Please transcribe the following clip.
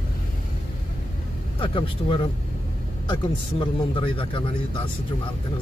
Aqa mamec twaram, akum nessemmer lmenḍer ida kaman i d-ɛas lǧumɛa,